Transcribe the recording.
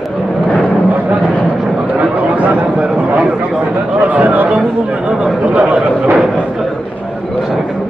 Sen adamı buldun oğlum.